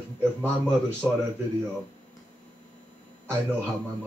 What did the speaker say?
If my mother saw that video, I know how my mother.